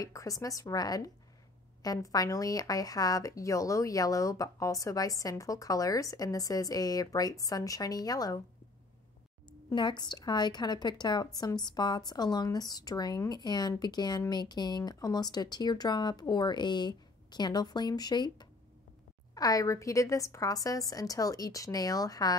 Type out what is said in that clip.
Christmas Red. And finally, I have YOLO Yellow, but also by Sinful Colors, and this is a bright sunshiny yellow. Next, I kind of picked out some spots along the string and began making almost a teardrop or a candle flame shape. I repeated this process until each nail had